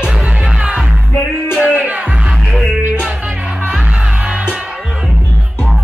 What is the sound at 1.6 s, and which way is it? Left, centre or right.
Music, right.